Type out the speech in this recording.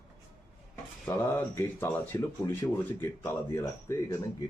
তারা গেট তালা ছিল, পুলিশে বলেছে গেট তালা দিয়ে রাখতে, এখানে গেট।